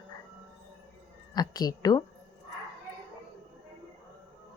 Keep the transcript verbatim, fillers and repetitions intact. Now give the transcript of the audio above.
ಅಕ್ಕಿ ಹಿಟ್ಟು.